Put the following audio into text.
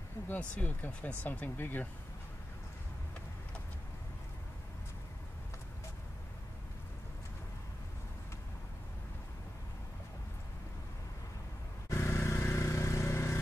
We're gonna see if we can find something bigger.